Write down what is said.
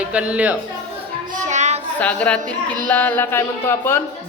वैकल्य. सागरातील Killala काय म्हणतो आपण?